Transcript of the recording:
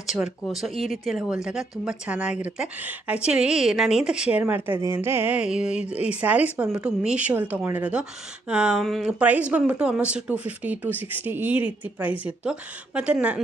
Work. So ಈ ರೀತಿ ಎಲ್ಲ ಹೊಲಿದಾಗ ತುಂಬ ಚೆನ್ನಾಗಿರುತ್ತೆ. ಆ್ಯಕ್ಚುಲಿ ನಾನು ಏನಂತಕ್ಕೆ ಶೇರ್ ಮಾಡ್ತಾಯಿದ್ದೀನಿ ಅಂದರೆ, ಈ ಸ್ಯಾರೀಸ್ ಬಂದ್ಬಿಟ್ಟು ಮೀಶೋಲ್ಲಿ ತೊಗೊಂಡಿರೋದು. ಪ್ರೈಸ್ ಬಂದ್ಬಿಟ್ಟು ಆಲ್ಮೋಸ್ಟ್ 250, 260 ಈ ರೀತಿ ಪ್ರೈಸ್ ಇತ್ತು. ಮತ್ತು.